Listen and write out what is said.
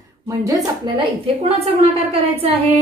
म्हणजेच आपल्याला इथे कोणाचा गुणाकार करायचा आहे?